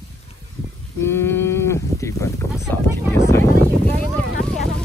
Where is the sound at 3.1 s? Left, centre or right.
Centre.